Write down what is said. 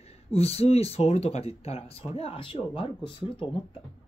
薄いソールとかで言ったら、そりゃ足を悪くすると思った。